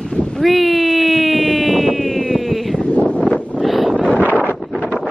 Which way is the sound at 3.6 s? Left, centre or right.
Centre.